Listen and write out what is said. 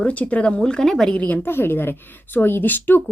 ಚಿತ್ರದ ಮೂಲಕನೇ ಬರೀರಿ ಅಂತ ಹೇಳಿದ್ದಾರೆ. ಸೊ ಇದಿಷ್ಟು.